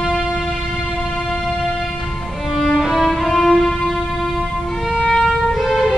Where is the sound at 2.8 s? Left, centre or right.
Centre.